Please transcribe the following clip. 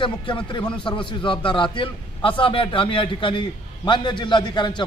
मुख्यमंत्री म्हणून सर्वस्वी जबाबदार राहतील, असं आम्ही या ठिकाणी मान्य जिल्हाधिकाऱ्यांच्या.